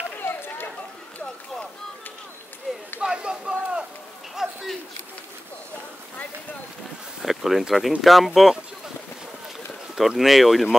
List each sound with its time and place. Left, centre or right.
0.2 s run: left
3.0 s a sound: centre
4.4 s a sound: centre
7.2 s speech: centre
8.4 s boat: centre
9.9 s speech: centre